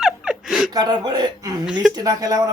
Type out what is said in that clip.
Cake কাটার পরে মিষ্টি না খেলে আমার।